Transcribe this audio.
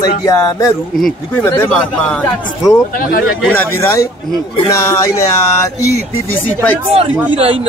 Side ya Meru ilikuwa imebeba ma straw, kuna virai, kuna aina ya hii PVC pipes.